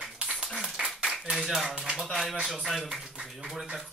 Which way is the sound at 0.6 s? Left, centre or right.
Centre.